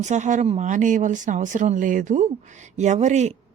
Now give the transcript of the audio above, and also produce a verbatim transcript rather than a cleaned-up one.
మాంసాహారం మానేయవలసిన అవసరం లేదు. ఎవరి